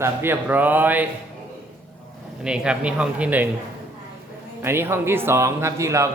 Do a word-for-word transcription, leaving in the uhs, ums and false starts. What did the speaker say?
สับเรียบร้อย นี่ครับนี่ห้องที่หนึ่ง อันนี้ห้องที่สองครับที่เรา